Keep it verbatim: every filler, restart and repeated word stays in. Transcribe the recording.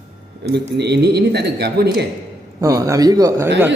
Ini ini, ini tak ada gapo ni kan? Ha, nak ambil juga, nak ambil.